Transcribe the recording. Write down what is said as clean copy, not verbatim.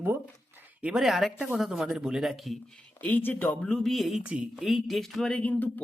এবারে আরেকটা কথা তোমাদের বলে রাখি, এই যে WBHA এই টেস্ট পেপারে কিন্তু